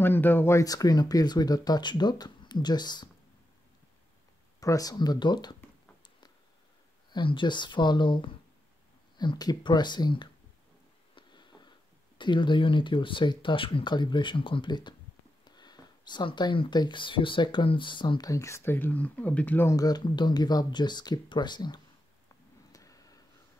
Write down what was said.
When the white screen appears with a touch dot, just press on the dot and just follow and keep pressing till the unit will say touchscreen calibration complete. Sometimes it takes few seconds, sometimes it takes a bit longer. Don't give up, just keep pressing.